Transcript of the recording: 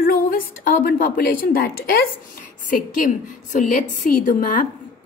Lowest urban population, that is Sikkim. So let's see the map.